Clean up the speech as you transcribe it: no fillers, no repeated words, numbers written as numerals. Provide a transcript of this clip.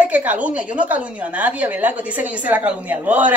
Que calumnia, yo no calumnio a nadie, ¿verdad? Que dice que yo soy la calumniadora.